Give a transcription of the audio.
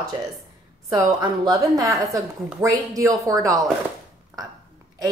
So I'm loving that. That's a great deal for $1.